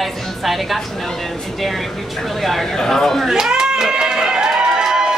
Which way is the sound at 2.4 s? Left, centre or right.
Centre.